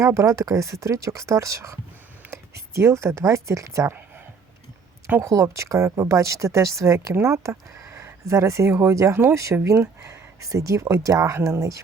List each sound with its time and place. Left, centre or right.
0.0 s speech: right
5.2 s speech: right